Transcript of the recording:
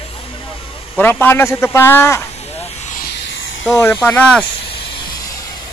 Kurang panas itu, Pak. Tuh, yang panas.